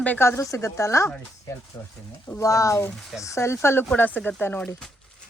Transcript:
ಬೇಕಾದ್ರೂ ಸಿಗುತ್ತಲ್ಲ? ನೋಡಿ, ಸೆಲ್ಫ್ ತೋರಿಸ್ತೀನಿ. ವಾವ್, ಸೆಲ್ಫಲ್ಲೂ ಕೂಡ ಸಿಗುತ್ತೆ ನೋಡಿ.